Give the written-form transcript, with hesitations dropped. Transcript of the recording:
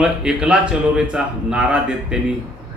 एकला चलोरेचा नारा देत त्यांनी.